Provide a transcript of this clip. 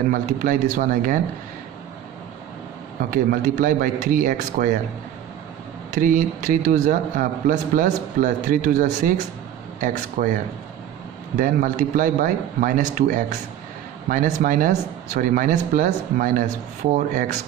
Multiply this one again. Okay, multiply by 3x square. 3 3 to the plus plus plus 3 to the 6 x square. Then multiply by minus 2x, minus minus, sorry, minus plus minus 4x.